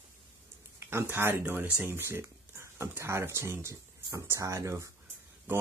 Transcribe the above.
I'm tired of doing the same shit. I'm tired of changing. I'm tired of going.